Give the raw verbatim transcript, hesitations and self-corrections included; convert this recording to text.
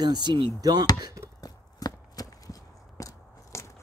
Gonna see me dunk.